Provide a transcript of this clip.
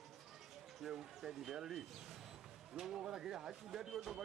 એ ઉગતાની મેલડી, જો હું મારા ઘરે હાચી બેઠી હોય તો.